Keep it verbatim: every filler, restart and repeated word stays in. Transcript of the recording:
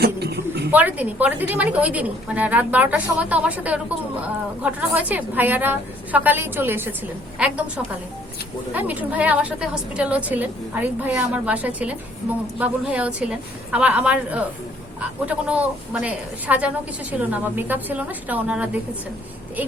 পরের দিনই, পরের দিনই মানে কি ওই দিনই, মানে রাত বারোটার সময় তো আমার সাথে ওরকম আহ, ঘটনা হয়েছে। ভাইয়ারা সকালেই চলে এসেছিলেন, একদম সকালে। হ্যাঁ, মিঠুন ভাইয়া আমার সাথে হসপিটালেও ছিলেন, আরিফ ভাইয়া আমার বাসায় ছিলেন এবং বাবুল ভাইয়াও ছিলেন। আবার আমার আহ, ওটা কোনো মানে সাজানো কিছু ছিল না বা মেকআপ ছিল না, সেটা ওনারা দেখেছেন। এই।